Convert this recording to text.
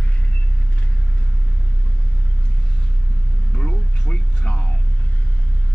Blue Tree Town.